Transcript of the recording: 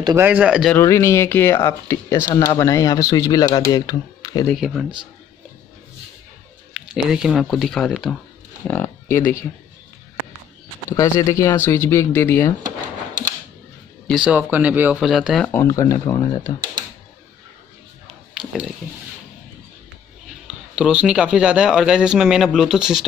तो गाइस ज़रूरी नहीं है कि आप ऐसा ना बनाएं, यहाँ पे स्विच भी लगा दिया एक ठो। ये देखिए फ्रेंड्स, ये देखिए मैं आपको दिखा देता हूँ, ये देखिए। तो गाइस ये देखिए यहाँ स्विच भी एक दे दिया है, जिसे ऑफ करने पे ऑफ हो जाता है, ऑन करने पे ऑन हो जाता है। ये देखिए, तो रोशनी काफ़ी ज़्यादा है। और गाइस इसमें मैंने ब्लूटूथ सिस्टम।